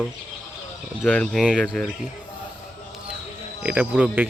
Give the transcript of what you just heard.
Joint ভেঙে গেছে আর কি। এটা পুরো বেঁকে।